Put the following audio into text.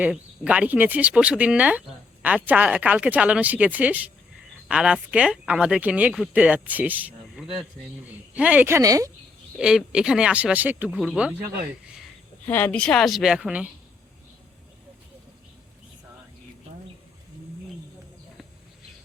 গাড়ি কিনেছিস পরশুদিন না? আর কালকে চালানো শিখেছিস, আর আজকে আমাদেরকে নিয়ে ঘুরতে যাচ্ছিস। হ্যাঁ, এখানে আশেপাশে একটু ঘুরবো। হ্যাঁ, দিশা আসবে এখনই।